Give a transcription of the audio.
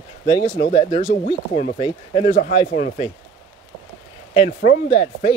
letting us know that there's a weak form of faith and there's a high form of faith. And from that faith,